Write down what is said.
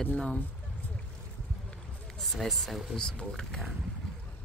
Jednom sve se uzburka.